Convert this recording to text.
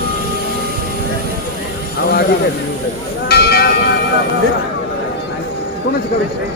कोणाची?